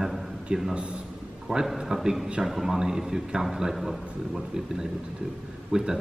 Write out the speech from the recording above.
Have given us quite a big chunk of money if you count like what we've been able to do with that.